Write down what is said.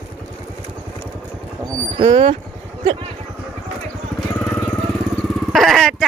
เออ คือ